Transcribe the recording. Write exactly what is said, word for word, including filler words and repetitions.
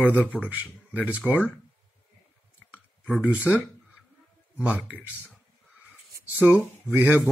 Further production. That is called producer markets. So we have